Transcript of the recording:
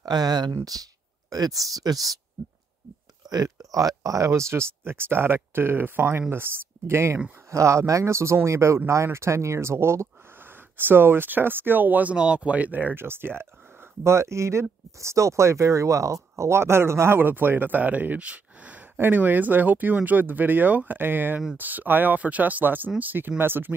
And I was just ecstatic to find this game. Magnus was only about 9 or 10 years old, so his chess skill wasn't all quite there just yet. But he did still play very well, a lot better than I would have played at that age. Anyways, I hope you enjoyed the video, and I offer chess lessons. You can message me.